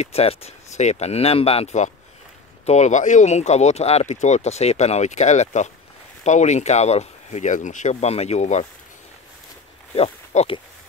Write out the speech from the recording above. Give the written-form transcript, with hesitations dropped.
Spritzert szépen nem bántva, tolva. Jó munka volt, Árpi tolta szépen, ahogy kellett a Paulinkával. Ugye ez most jobban megy jóval. Jó, oké.